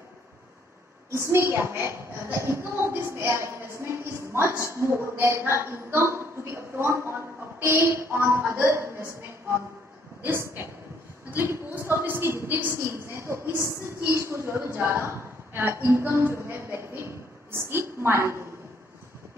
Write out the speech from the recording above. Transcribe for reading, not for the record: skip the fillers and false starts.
इसमें क्या है, the income of this investment is much more than the income to be obtained on other investment on this category. मतलब कि post office की जितनी भी स्कीम्स हैं तो इस चीज को जो है ज़्यादा इनकम जो है बेनिफिट इसकी मानी गई है।